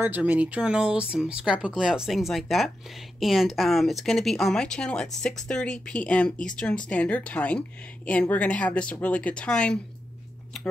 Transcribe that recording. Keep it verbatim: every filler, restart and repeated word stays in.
Or mini journals, some scrapbook layouts, things like that. And um, it's gonna be on my channel at six thirty p m Eastern Standard Time. And we're gonna have just a really good time.